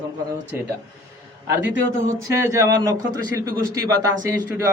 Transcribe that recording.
প্রথম কথা হচ্ছে এটা। আর দ্বিতীয়ত হচ্ছে যে আমার নক্ষত্র শিল্পী গোষ্ঠী বা তাহসিন স্টুডিও।